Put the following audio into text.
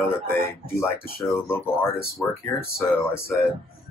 That they do like to show local artists' work here, so I said,